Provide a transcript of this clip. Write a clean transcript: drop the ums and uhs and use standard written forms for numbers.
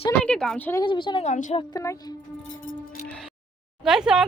বিছানায় কি গামছা রেখেছে? বিছানায় গামছা রাখতে নাই। গাইস, আমাকে।